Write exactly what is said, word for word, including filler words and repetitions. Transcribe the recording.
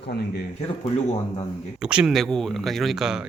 하는 게 계속 벌려고 한다는 게. 욕심내고 약간 음, 이러니까.